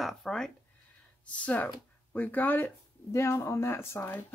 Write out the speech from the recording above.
Right? So we've got it down on that side.